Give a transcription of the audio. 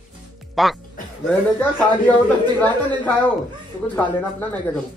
मैंने क्या खा लिया हो तो अच्छी बात है, नहीं खाया हो तो कुछ खा लेना अपना, मैं क्या करूँ।